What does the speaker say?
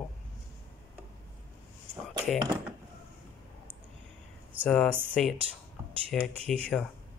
Okay, the seat, check here.